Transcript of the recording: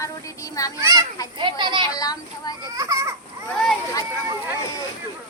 রুটি ডিম আমি এখন খাইতে বসে পড়লাম, সবাই দেখতে থাকো। খাচ্ছি, এই যে।